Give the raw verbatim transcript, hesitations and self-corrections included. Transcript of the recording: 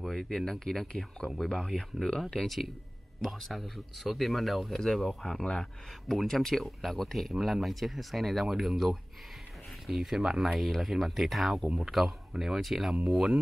Với tiền đăng ký đăng kiểm cộng với bảo hiểm nữa thì anh chị bỏ ra số tiền ban đầu sẽ rơi vào khoảng là bốn trăm triệu là có thể lăn bánh chiếc xe này ra ngoài đường rồi. Thì phiên bản này là phiên bản thể thao của một cầu. Nếu anh chị là muốn.